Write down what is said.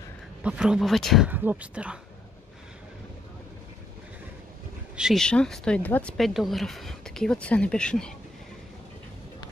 Попробовать лобстеру. Шиша стоит 25 долларов. Такие вот цены бешеные.